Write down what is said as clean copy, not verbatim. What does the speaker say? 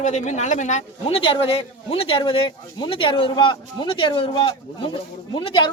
மீன் நல்ல மீன். 360, 360, 360 ரூபா, 360 ரூபா, 360.